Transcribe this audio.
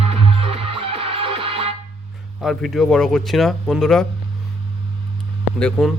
আর video বড় করছি না বন্ধুরা, দেখুন।